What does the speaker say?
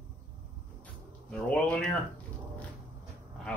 Is there oil in here? I